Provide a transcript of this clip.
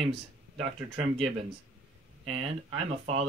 Name's Dr. Trem Gibbons, and I'm a father.